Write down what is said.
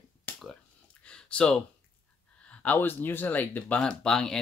Good. So I was using like the Bang.